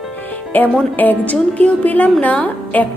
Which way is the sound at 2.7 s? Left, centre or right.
Left.